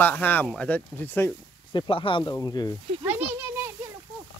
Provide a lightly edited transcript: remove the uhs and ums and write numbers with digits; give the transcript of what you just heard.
ផ្លាកហាម អាចសេផ្លាកហាមទៅអ៊ំជឿ ហើយនេះនេះនេះទៀតលោកពូ។